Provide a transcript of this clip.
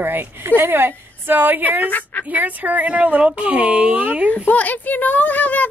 Right. Anyway, so here's her in her little cave. Well, if you know how that